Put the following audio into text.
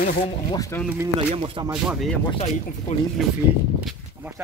Eu vou mostrando o menino aí, mostrar mais uma vez, mostra aí como ficou lindo, meu filho. Mostra.